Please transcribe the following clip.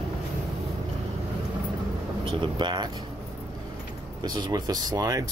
To the back. This is with the slides.